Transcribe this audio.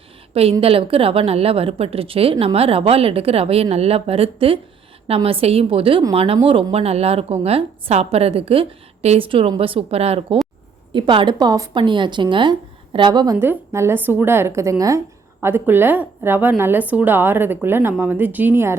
இப்போ இந்த அளவுக்கு ரவை நல்லா வறுப்பட்டுருச்சு. நம்ம ரவா லட்டுக்கு ரவையை நல்லா வறுத்து நம்ம செய்யும்போது மனமும் ரொம்ப நல்லா இருக்குங்க. சாப்பிட்றதுக்கு டேஸ்ட்டும் ரொம்ப சூப்பராக இருக்கும். இப்போ அடுப்பை ஆஃப் பண்ணியாச்சுங்க. ரவை வந்து நல்லா சூடாக இருக்குதுங்க. அதுக்குள்ளே ரவை நல்லா சூடாக ஆறுறதுக்குள்ளே நம்ம வந்து ஜீனி.